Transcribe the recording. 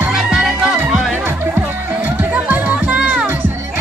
Si Kambal muna!